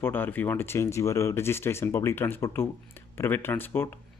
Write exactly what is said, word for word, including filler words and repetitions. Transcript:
Or if you want to change your registration public transport to private transport.